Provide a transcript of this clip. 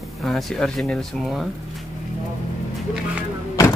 Masih orisinil semua.